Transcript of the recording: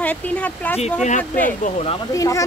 3 had plus বহর থাকবে। বহর আমাদের। 3 হাত।